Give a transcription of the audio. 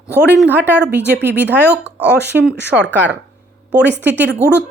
হরিণঘাটার BJP বিধায়ক অসীম সরকার। পরিস্থিতির গুরুত্ব।